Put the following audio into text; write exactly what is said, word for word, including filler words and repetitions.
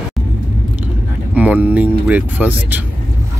Morning breakfast.